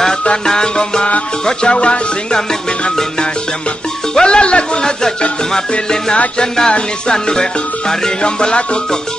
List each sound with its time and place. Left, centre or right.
0.5 s music: left
4.1 s music: left
5.5 s music: left